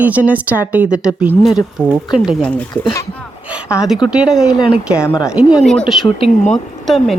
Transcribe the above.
ഈജനെ start ചെയ്തിട്ട് പിന്നൊരു പോക്കുണ്ട് ഞങ്ങൾക്ക്. ആദിക്കുട്ടിയുടെ കയ്യിലാണ് ക്യാമറ. ഇനി അങ്ങോട്ട് ഷൂട്ടിംഗ് മൊത്തം.